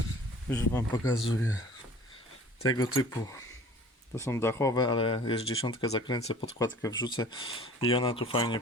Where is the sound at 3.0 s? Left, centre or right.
Centre.